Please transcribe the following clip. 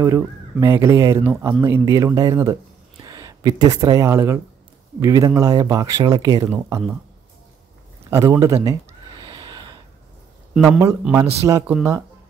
ഒരു മേഖലയായിരുന്നു അന്ന് ഇന്ത്യയിലുണ്ടായിരുന്നത്. വ്യത്യസ്തരായ ആളുകൾ, വിവിധങ്ങളായ ഭാഷകളൊക്കെയായിരുന്നു അന്ന്. അതുകൊണ്ട് തന്നെ നമ്മൾ മനസ്സിലാക്കുന്ന